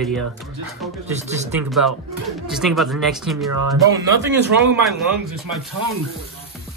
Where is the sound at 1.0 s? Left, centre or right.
Centre.